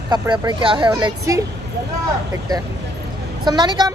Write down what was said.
कपड़े वपड़े क्या है, let's see, देखते हैं। समदानी काम।